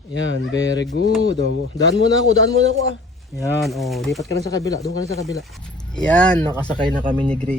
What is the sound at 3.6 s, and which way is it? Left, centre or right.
Speech, centre.